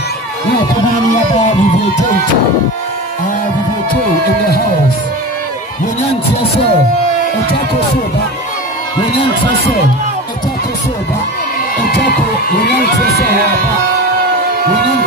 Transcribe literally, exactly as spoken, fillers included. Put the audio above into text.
Na akɔbi ne yaba Vivian J. Ah, Vivian J in the house. Yɛnya nteɛ sɛ ɛgya kɔ so ba. Yɛnya nteɛ sɛ ɛgya kɔ so ba. Ɛgya kɔ, yɛnya nteɛ sɛ wɔba. Yɛnya.